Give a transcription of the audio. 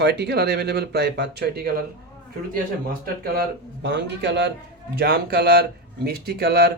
6টি colour available, প্রায় 5-6টি colour. শুরুতে আছে মাস্টার্ড কালার, বাঙ্গি কালার, জাম কালার, মিষ্টি কালার।